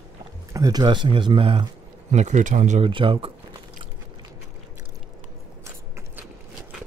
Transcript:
The dressing is meh, and the croutons are a joke.